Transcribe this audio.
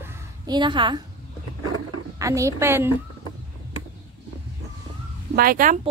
นี่นะคะ อันนี้เป็น ใบก้ามปู